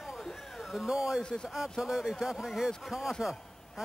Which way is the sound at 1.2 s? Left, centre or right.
Centre.